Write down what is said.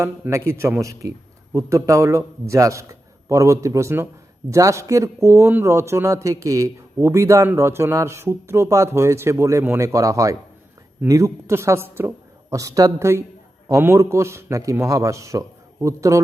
নাকি চমস্কি? উত্তরটা হলো যাস্ক। পরবর্তী প্রশ্ন, যাস্কের কোন রচনা থেকে অভিধান রচনার সূত্রপাত হয়েছে বলে মনে করা হয়? নিরুক্তশাস্ত্র, অষ্টাধ্যায়ী, অমরকোষ নাকি মহাভাষ্য? উত্তর হল